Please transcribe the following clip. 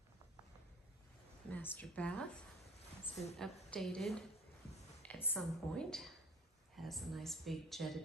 Master bath has been updated at some point. Has a nice big jetted